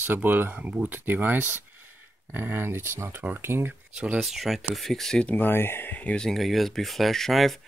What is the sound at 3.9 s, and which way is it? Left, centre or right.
Speech, centre.